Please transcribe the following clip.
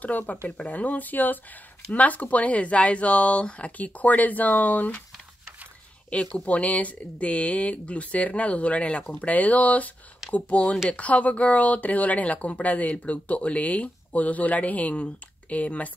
Otro papel para anuncios. Más cupones de Zyzal. Aquí Cortisone. Cupones de Glucerna, $2 en la compra de 2. Cupón de CoverGirl, $3 en la compra del producto Olay. O $2 en